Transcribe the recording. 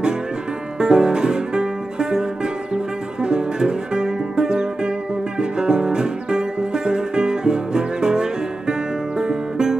(no speech)